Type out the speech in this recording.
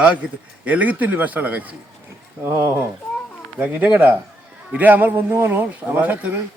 হ্যাঁ, কিন্তু এর লেগে তুই লিবাসটা লাগাইছি। ও দেখ, এটা কেডা? এটা আমার বন্ধু মানুষ, আমার সাথে।